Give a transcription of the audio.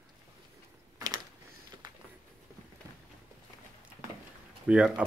We are